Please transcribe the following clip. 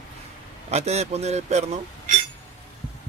Antes de poner el perno,